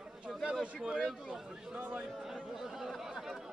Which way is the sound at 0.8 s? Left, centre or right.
Centre.